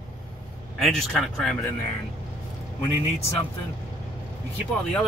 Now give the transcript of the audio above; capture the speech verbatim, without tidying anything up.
And just kinda cram it in there. And when you need something, you keep all the other